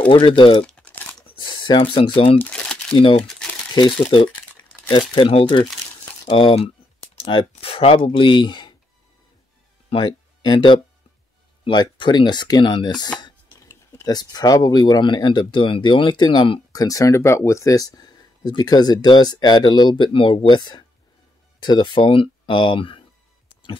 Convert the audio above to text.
Order the Samsung Zone, you know, case with the S Pen holder. I probably might end up like putting a skin on this. That's probably what I'm going to end up doing. The only thing I'm concerned about with this is because it does add a little bit more width to the phone. If